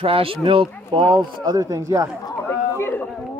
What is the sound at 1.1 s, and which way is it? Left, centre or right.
Speech, right.